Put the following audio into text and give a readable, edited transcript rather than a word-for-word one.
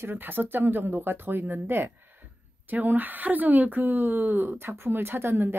실은 5장 정도가 더 있는데 제가 오늘 하루 종일 그 작품을 찾았는데.